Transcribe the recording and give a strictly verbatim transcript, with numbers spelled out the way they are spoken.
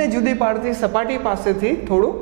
જુદી પાડતી સપાટી પાસેથી થોડું.